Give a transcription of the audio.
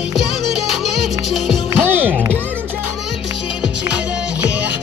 Hey!